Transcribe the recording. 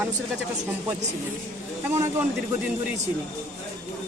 মানুষের কাছে একটা সম্পদ ছিলেন। আমি ওনাকে অনেক দীর্ঘদিন ধরেই চিনি।